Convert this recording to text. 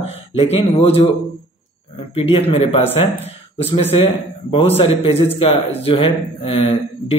लेकिन वो जो PDF मेरे पास है उसमें से बहुत सारे पेजेस का जो है।